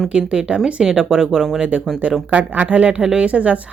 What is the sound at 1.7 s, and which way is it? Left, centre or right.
Speech, right.